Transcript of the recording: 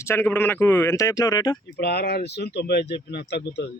ప్రస్తుతానికి ఇప్పుడు మనకు ఎంత చెప్పినావు రేటు? ఇప్పుడు 6 6 ఇస్తుంది, 95 చెప్పిన, తగ్గుతుంది.